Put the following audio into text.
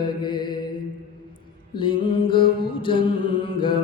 ಲಿಂಗವು ಜಂಗಮ.